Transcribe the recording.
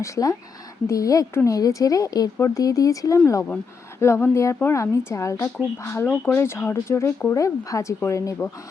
মশলা দিয়ে একটু নেড়ে চেড়ে এরপর দিয়ে দিয়েছিলাম লবণ। লবণ দেওয়ার পর আমি চালটা খুব ভালো করে ঝরঝরে করে ভাজি করে নেব।